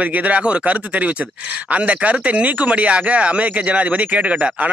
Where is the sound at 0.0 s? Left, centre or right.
Right.